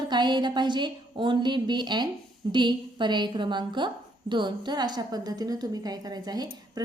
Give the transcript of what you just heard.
काय यायला पाहिजे? Only B and D, पर्याय क्रमांक 2. तर अशा पद्धतीनं तुम्ही काय करायचं आहे?